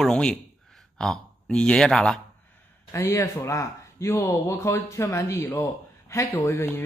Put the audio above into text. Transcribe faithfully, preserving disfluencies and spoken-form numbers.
不容易啊！你爷爷咋了？俺爷爷说了，以后我考全班第一喽，还给我一个音。